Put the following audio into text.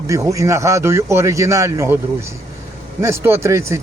І нагадую, оригінального, друзі. Не 130.